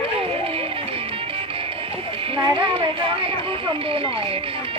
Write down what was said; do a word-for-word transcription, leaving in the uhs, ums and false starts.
ไหนได้อะไรคะให้ท่านผู้ชมดูหน่อย